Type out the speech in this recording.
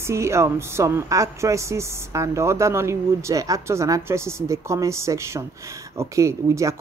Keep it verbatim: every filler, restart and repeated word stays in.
See um some actresses and other Nollywood uh, actors and actresses in the comment section, okay, with their.